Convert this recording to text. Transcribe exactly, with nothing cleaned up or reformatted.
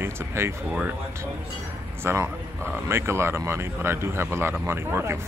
To pay for it, 'cause I don't uh, make a lot of money, but I do have a lot of money working.